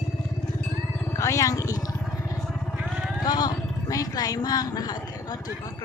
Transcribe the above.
ก็ยังอีก ก็ไม่ไกลมากนะคะ แต่ก็ถือว่าไกล